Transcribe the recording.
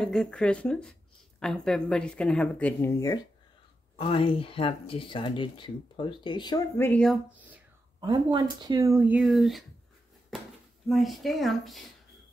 A good Christmas. I hope everybody's going to have a good New Year's. I have decided to post a short video. I want to use my stamps.